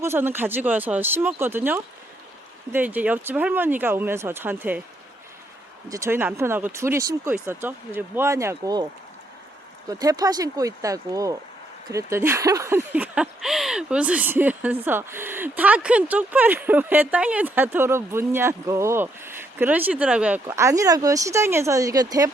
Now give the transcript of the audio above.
하고서는 가지고 와서 심었거든요. 근데 이제 옆집 할머니가 오면서 저한테 이제 저희 남편하고 둘이 심고 있었죠. 이제 뭐 하냐고, 그 대파 심고 있다고 그랬더니 할머니가 웃으시면서 다 큰 쪽파를 왜 땅에다 도로 묻냐고 그러시더라고요. 아니라고, 시장에서 이거